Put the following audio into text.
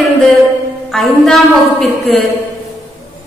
இருந்து 5ஆம் வகுப்பிற்கு.